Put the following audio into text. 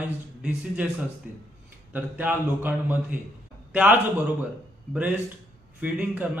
Diseases असतील, तर त्या लोकांमध्ये, त्याचबरोबर ब्रेस्ट फिडिंग करणाऱ्या.